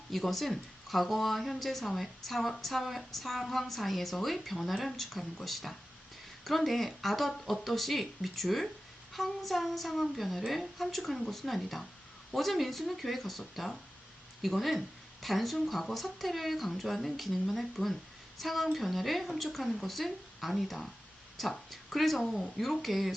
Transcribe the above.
이것은 과거와 현재 상황 사이에서의 변화를 함축하는 것이다. 그런데 어떠시 밑줄 항상 상황 변화를 함축하는 것은 아니다. 어제 민수는 교회 갔었다. 이거는 단순 과거 사태를 강조하는 기능만 할 뿐 상황 변화를 함축하는 것은 아니다. 자, 그래서 이렇게.